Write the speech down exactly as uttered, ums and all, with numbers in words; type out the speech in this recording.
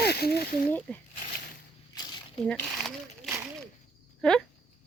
ที่นี่ที่นี่ นี่นะ ฮะ.